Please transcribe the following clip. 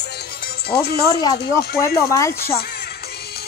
Oh, gloria a Dios, pueblo, marcha.